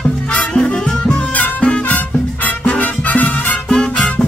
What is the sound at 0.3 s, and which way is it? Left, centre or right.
Music, left.